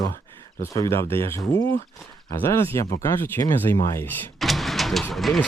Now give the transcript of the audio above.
Розповідав, де я живу, а зараз я покажу, чим я займаюсь. Тобто один із